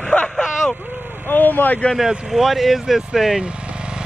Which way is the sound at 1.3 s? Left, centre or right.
Left.